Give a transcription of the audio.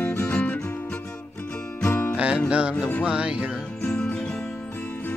And on the wire.